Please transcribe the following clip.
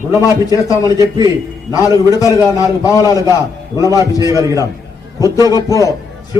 రుణమాఫీ చేస్తామని చెప్పి 4 విడతలుగా 4 పావలాలుగా రుణమాఫీ చేయగలిగినాం. కొద్దో గొప్ప.